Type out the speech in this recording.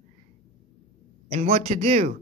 And what to do.